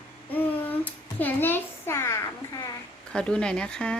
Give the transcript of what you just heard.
เขียนเลข3ค่ะ ขอดูหน่อยนะคะ